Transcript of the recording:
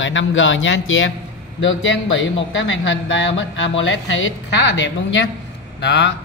5G nha anh chị em. Được trang bị một cái màn hình Dynamic AMOLED 2X khá là đẹp luôn nhé. Đó.